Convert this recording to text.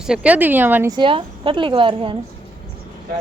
છે કે દી આવવાની છે આ? કેટલીક વાર છે આને?